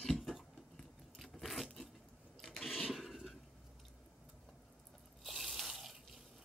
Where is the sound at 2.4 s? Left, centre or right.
Centre.